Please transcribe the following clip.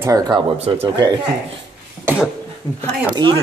Entire cobweb, so it's okay. Okay. I am I'm eating.